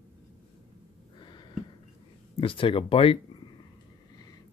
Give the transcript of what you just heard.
Let's take a bite.